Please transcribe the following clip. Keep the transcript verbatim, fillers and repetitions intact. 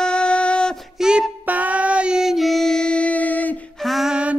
いっぱいに。